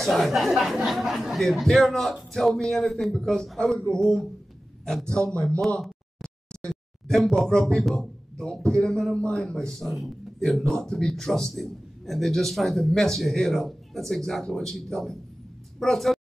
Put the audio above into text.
Side. They dare not tell me anything because I would go home and tell my mom, them Buckra people, don't pay them any mind, my son. They're not to be trusted. And they're just trying to mess your head up. That's exactly what she tell me. But I'll tell